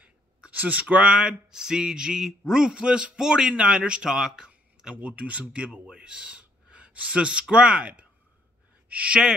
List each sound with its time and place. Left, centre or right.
0.0 s a sound: right
0.9 s speech: centre
4.9 s speech: right